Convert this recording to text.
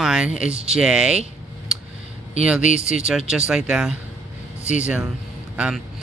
Is Jay. You know, these suits are just like the season.